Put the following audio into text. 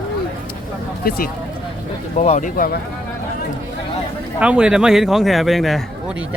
คือสิบ่เว้าดีกว่าปะ เอามื้อนี้ได้มาเห็นของแท้เป็นจังได โอ้ดีใจ